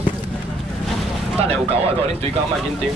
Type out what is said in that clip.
等下有够我会讲，恁追加莫紧张。